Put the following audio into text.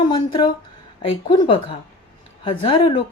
मंत्र ऐकून बघा. हजारो लोक.